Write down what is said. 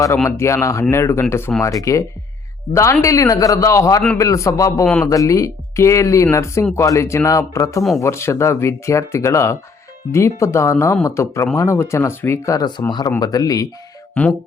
ಮಧ್ಯಾಹ್ನ 12 ಗಂಟೆ ಸುಮಾರಿಗೆ ದಾಂಡೇಲಿ ನಗರದ ಹಾರ್ನ್ಬಿಲ್ ಸಭಾಭವನದಲ್ಲಿ ಕೆಎಲ್ಇ ನರ್ಸಿಂಗ್ ಕಾಲೇಜಿನ ಪ್ರಥಮ ವರ್ಷದ ವಿದ್ಯಾರ್ಥಿಗಳ ದೀಪದಾನ ಮತ್ತು ಪ್ರಮಾಣವಚನ ಸ್ವೀಕಾರ ಸಮಾರಂಭದಲ್ಲಿ ಮುಖ್ಯ.